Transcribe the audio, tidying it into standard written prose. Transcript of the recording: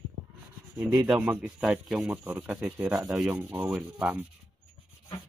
Hindi daw mag-start yung motor kasi sira daw yung oil pump.